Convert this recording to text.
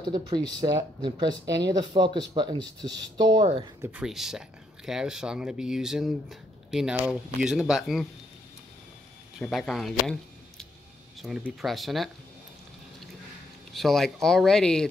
To the preset, then press any of the focus buttons to store the preset. Okay, so I'm going to be using the button. Turn it back on again. So I'm going to be pressing it. So like already